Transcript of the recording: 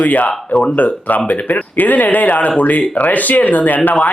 ഉണ്ട് ട്രംപിന്. പിന്നെ ഇതിനിടയിലാണ് പുള്ളി റഷ്യയിൽ നിന്ന് എണ്ണ.